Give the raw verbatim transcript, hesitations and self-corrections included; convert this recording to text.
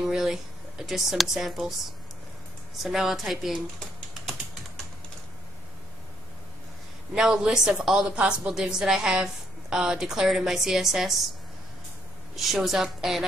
Really, just some samples. So now I'll type in now a list of all the possible divs that I have uh, declared in my C S S shows up, and